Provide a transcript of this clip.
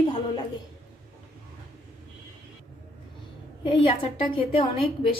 ভালো লাগে। এই আচারটা খেতে অনেক বেশি।